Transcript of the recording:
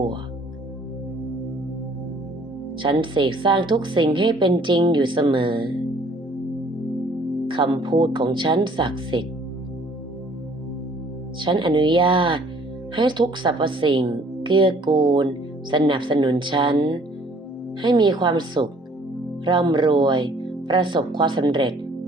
วก ฉันเสกสร้างทุกสิ่งให้เป็นจริงอยู่เสมอ คำพูดของฉันศักดิ์สิทธิ์ ฉันอนุญาตให้ทุกสรรพสิ่งเกื้อกูล สนับสนุนฉัน ให้มีความสุข ร่ำรวย ประสบความสำเร็จ